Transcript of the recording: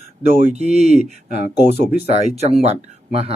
โดยที่โกสุมพิสัยจังหวัดมหา